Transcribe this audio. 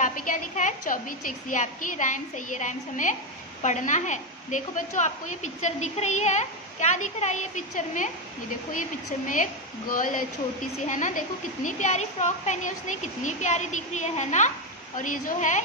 यहाँ पे क्या लिखा है? Chubby chicks. ये आपकी राइम्स है, ये राइम्स हमें पढ़ना है। देखो बच्चों, आपको ये पिक्चर दिख रही है, क्या दिख रहा है ये पिक्चर में? ये देखो, ये पिक्चर में एक गर्ल है, छोटी सी है ना। देखो कितनी प्यारी फ्रॉक पहनी है उसने, कितनी प्यारी दिख रही है ना। और ये जो है।